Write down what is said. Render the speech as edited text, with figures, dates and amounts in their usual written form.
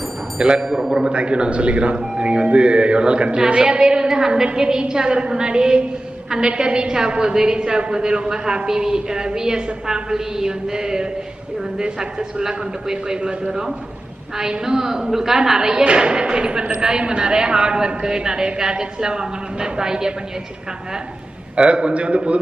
எல்லாத்துக்கும் ரொம்ப ரொம்ப thank you நாங்கள் சொல்லிக்கிறோம். நீங்கள் வந்து எவ்வளோ நாள் கண்டினியூ. நிறைய பேர் வந்து 100K reach ஆகிறதுக்கு முன்னாடியே 100K reach ஆக போகுது, ரீச் ஆக போகுது, ரொம்ப happy. We as a family வந்து இது வந்து சக்ஸஸ்ஃபுல்லாக கொண்டு போயிருக்கோம் இவ்வளோ தூரம். இன்னும் உங்களுக்காக நிறைய கண்டென்ட் ரெடி பண்ணுறதுக்காக இவங்க நிறைய ஹார்ட் ஒர்க்கு, நிறைய கேஜெட்ஸ்லாம் வாங்கணும்னு இப்போ ஐடியா பண்ணி வச்சுருக்காங்க. அதாவது கொஞ்சம் வந்து புது.